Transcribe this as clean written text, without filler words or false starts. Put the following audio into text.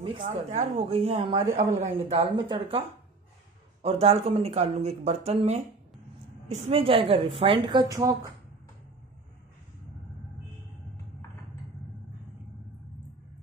Mix कर तैयार हो गई है हमारे। अब लगाएंगे दाल में तड़का और दाल को मैं निकाल लूंगी एक बर्तन में। इसमें जाएगा रिफाइंड का छौंक।